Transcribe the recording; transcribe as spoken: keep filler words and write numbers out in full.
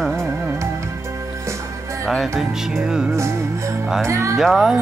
Life in you, I'm down.